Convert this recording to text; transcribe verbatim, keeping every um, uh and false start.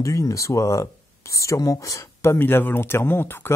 Ne soit sûrement pas mis là volontairement, en tout cas.